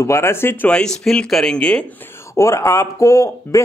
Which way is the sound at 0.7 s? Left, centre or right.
Centre.